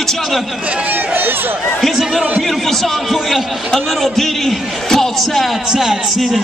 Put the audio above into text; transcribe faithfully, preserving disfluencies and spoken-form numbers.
Each other. Here's a little beautiful song for you, a little ditty called Sad, Sad City.